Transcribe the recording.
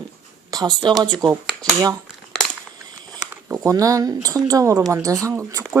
다 써가지고 없고요. 요거는 천점으로 만든 삼각 초콜릿.